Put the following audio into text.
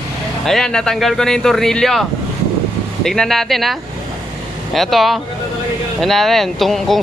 Ayan, natanggal ko na yung tornilyo. Tignan natin ha. Eto. Tignan natin kung